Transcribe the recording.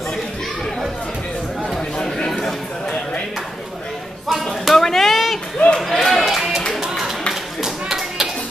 Go, Renee!